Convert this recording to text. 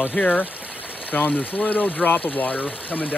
Out here, found this little drop of water coming down.